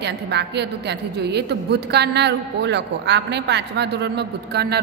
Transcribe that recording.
ત્યાંથી બાકી હતું ત્યાંથી જોઈએ તો ભૂતકાળના રૂપો લખો. આપણે પાંચમા ધોરણમાં ભૂતકાળના